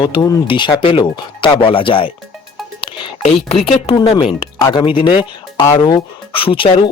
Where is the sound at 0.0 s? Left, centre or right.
Left.